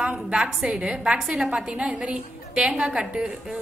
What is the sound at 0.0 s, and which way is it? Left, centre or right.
A woman's voice, centre.